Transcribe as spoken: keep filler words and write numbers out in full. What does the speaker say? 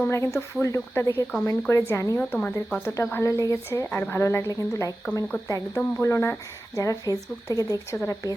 তোমরা কিন্তু ফুল লুকটা দেখে কমেন্ট করে জানিও তোমাদের কতটা ভালো লেগেছে। আর ভালো লাগলে কিন্তু লাইক কমেন্ট করতে একদম ভুলো না। যারা ফেসবুক থেকে দেখছো তারা পেজ।